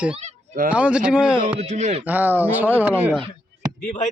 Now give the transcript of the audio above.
আমাদের টিমে। আমাদের টিমে। হ্যাঁ, সবাই ভালো আমরা।